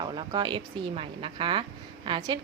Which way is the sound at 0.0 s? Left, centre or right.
Centre.